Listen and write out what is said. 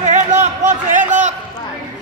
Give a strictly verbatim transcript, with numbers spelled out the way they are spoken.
Headlock, watch the headlock.